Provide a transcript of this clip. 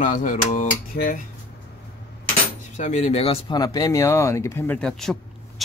나서 이렇게 14mm 메가스파 하나 빼면 이렇게 팬벨트가 축.